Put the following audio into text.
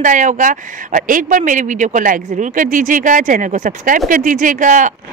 आया होगा। और एक बार मेरे वीडियो को लाइक ज़रूर कर दीजिएगा, चैनल को सब्सक्राइब कर दीजिएगा।